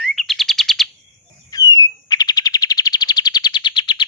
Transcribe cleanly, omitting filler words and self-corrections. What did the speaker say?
(no speech)